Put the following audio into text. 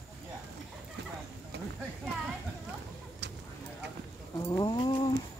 Oh.